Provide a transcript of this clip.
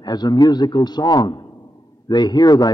As a musical song. They hear thy